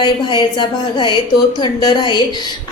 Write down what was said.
काही बाहेरचा भाग आहे तो थंड राहील.